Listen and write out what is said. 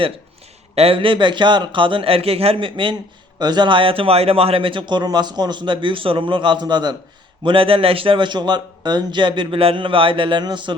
Evli, bekar, kadın, erkek her mümin özel hayatın ve aile mahremiyetin korunması konusunda büyük sorumluluk altındadır. Bu nedenle eşler ve çocuklar önce birbirlerinin ve ailelerinin sırlarını